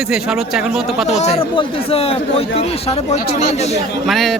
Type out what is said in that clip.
সর্বোচ্চ এখন পর্যন্ত কত বলছে? বলতেছে 35, 35.5। মানে।